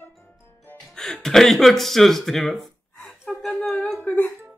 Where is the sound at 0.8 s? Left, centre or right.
Centre.